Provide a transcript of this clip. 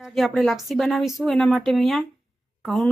આજે આપણે લાપસી બનાવીશું. એના માટે મેં અહીંયા ઘઉંનો